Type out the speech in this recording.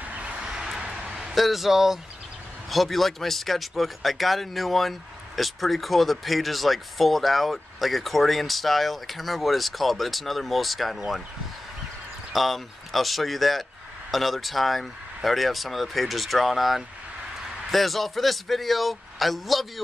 That is all. Hope you liked my sketchbook. I got a new one. It's pretty cool. The pages like fold out like accordion style. I can't remember what it's called, but it's another Moleskine one. I'll show you that another time. I already have some of the pages drawn on. That is all for this video. I love you.